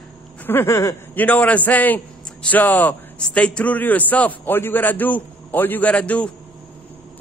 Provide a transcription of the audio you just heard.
You know what I'm saying? So stay true to yourself. All you gotta do, all you gotta do.